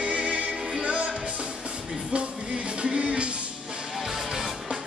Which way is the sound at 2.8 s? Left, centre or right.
Right.